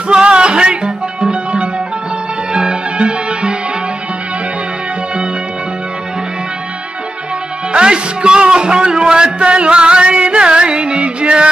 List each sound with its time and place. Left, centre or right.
0.1 s music: right
7.7 s music: right